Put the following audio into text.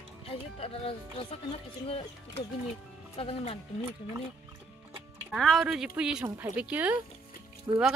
Thaijik rasa kana thaisingo bini chajaknai manwi tongmani mani. Oro ji puji song phaibai khe. Bubagra.